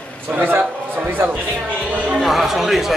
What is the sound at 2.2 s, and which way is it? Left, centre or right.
Speech, centre.